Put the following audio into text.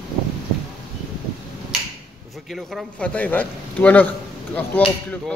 Hoeveel kilogram vat hy, wat? 20, ag 12 kilogram.